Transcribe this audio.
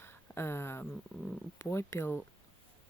Попіл.